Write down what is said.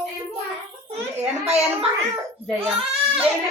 ಏನಪ್ಪ ಏನಪ್ಪ? ಜಯ.